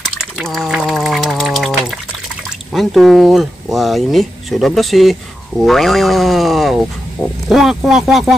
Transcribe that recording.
Wow, mantul. Wah, ini sudah bersih. Wow. Kuak, kuak, kuak, kuak.